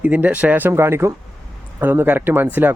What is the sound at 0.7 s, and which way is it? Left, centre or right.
A man's voice, right.